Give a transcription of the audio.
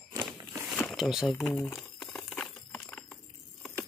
Macam sagu.